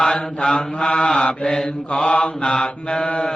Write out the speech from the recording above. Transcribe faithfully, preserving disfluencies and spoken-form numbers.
นธ์ทั้งห้าเป็นของหนักเน้อ